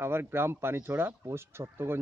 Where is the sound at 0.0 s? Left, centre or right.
Right.